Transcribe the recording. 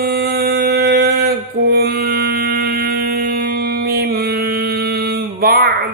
منكم من بعض.